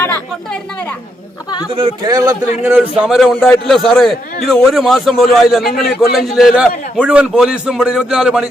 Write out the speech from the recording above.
കൊണ്ടുവരുന്നവരാ. അപ്പൊ ഇതിനൊരു കേരളത്തിൽ ഇങ്ങനെ ഒരു സമരം ഉണ്ടായിട്ടില്ല സാറേ. ഇത് ഒരു മാസം പോലും ആയില്ല. നിങ്ങൾ ഈ കൊല്ലം ജില്ലയിലെ മുഴുവൻ പോലീസും ഇവിടെ 24 മണി.